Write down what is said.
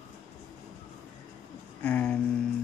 And